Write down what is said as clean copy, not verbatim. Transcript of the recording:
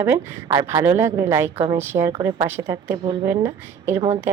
আর ভালো লাগলে like, comment, share করে পাশে থাকতে ভুলবেন না। এর মধ্যে।